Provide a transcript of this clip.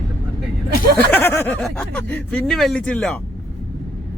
പിന്നെ വെല്ലിച്ചില്ലോ.